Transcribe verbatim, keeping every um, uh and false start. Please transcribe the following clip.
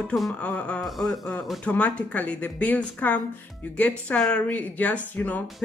Autom- uh, uh, uh, automatically the bills come, you get salary, just, you know,